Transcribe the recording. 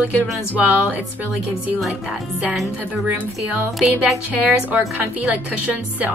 Really good one as well. It really gives you like that zen type of room feel. Beanbag chairs or comfy like cushions sit